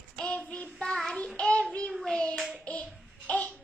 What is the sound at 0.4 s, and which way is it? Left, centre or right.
Child singing, left.